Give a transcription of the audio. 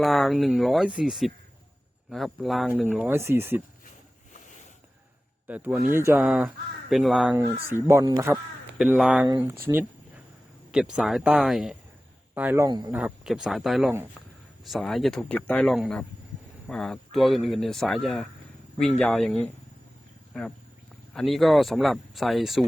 ราง 140 นะครับราง 140 แต่ตัวนี้จะเป็นรางสีบอลนะครับ เป็นรางชนิด เก็บสายใต้ร่องนะครับ เก็บสายใต้ร่อง สายจะถูกเก็บใต้ร่องนะครับ ตัวอื่นๆเนี่ยสายจะ วิ่งยาวอย่างนี้ นะครับ อันนี้ก็สำหรับใส่สู